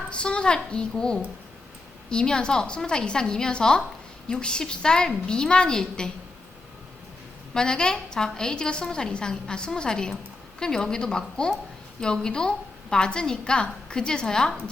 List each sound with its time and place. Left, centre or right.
0.1 s a woman's voice: centre
7.5 s a woman's voice: centre